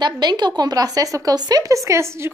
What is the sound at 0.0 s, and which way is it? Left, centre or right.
Speech, right.